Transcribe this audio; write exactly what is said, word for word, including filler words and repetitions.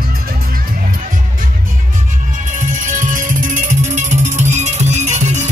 (no speech)